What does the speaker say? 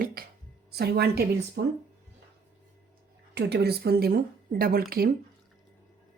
Sorry, 1 table spoon, 2 table spoon দিমু double cream.